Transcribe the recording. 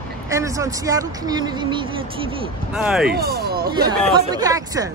And it's on Seattle Community Media TV. Nice. Cool. Yeah, public access.